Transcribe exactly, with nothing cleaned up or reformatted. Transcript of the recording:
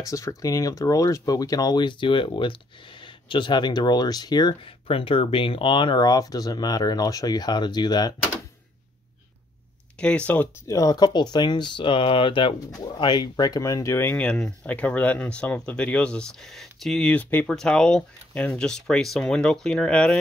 Access for cleaning of the rollers, but we can always do it with just having the rollers here. Printer being on or off doesn't matter, and I'll show you how to do that. Okay, so a couple of things uh, that I recommend doing, and I cover that in some of the videos, is to use paper towel and just spray some window cleaner at it.